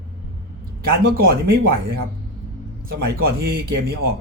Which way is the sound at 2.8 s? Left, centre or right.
Right.